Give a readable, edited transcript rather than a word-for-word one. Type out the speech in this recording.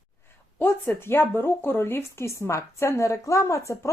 Оцет я беру королівський смак. Це не реклама, це просто.